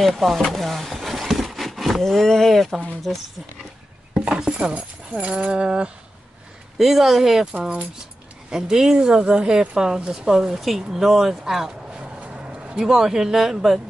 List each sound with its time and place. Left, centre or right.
0.0 s speech: centre
0.9 s a sound: centre
2.2 s speech: centre
3.1 s speech: centre
4.1 s chopping: right
4.7 s speech: right
6.8 s speech: centre
8.0 s speech: centre
12.2 s speech: right; by 13.7 s centre